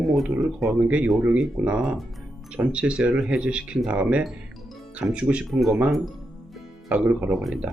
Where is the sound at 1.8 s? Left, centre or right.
Centre.